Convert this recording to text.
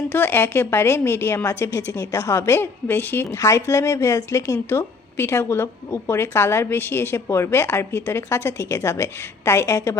কিন্তু একেবারে মিডিয়াম আঁচে ভেজে নিতে হবে। বেশি হাই ফ্লেমে ভেজলে কিন্তু পিঠাগুলো উপরে কালার বেশি এসে পড়বে আর ভিতরে কাঁচা থেকে যাবে। তাই একেবারে।